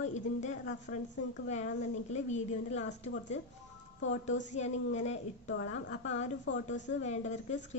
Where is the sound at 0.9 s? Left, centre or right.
Left.